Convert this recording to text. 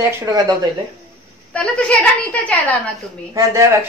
100 টাকা দাও তাইলে। তাহলে তো সেটা নিতে চাইলা না তুমি। হ্যাঁ দাও।